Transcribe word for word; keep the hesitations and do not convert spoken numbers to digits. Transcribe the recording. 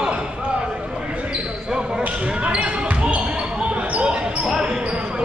Все хорошо.